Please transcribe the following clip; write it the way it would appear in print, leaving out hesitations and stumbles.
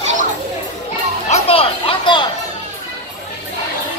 Armbar, armbar.